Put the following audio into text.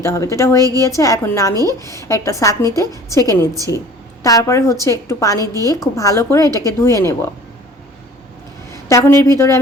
হবে। তো এটা হয়ে গিয়েছে, এখন নামিয়ে একটা ছাঁকনিতে ছেঁকে নিচ্ছি। তারপরে হচ্ছে একটু পানি দিয়ে খুব ভালো করে এটাকে ধুয়ে নেব। তো এখন এর ভিতরে আমি